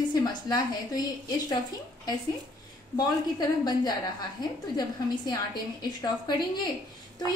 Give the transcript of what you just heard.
से मसला है तो ये स्टफिंग ऐसे बॉल की तरह बन जा रहा है। तो जब हम इसे आटे में स्टफ करेंगे तो ये